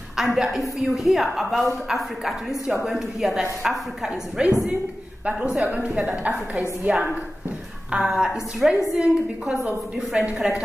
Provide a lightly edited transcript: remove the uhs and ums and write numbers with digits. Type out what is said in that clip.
And if you hear about Africa, at least you are going to hear that Africa is raising, but also you are going to hear that Africa is young. It's raising because of different characteristics.